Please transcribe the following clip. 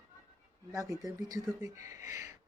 બાકી તો બીજું તો કંઈ.